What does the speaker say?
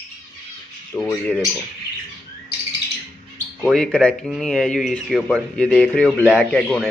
तो ये देखो कोई क्रैकिंग नहीं है ये इसके ऊपर, ये देख रहे हो ब्लैक एग होने।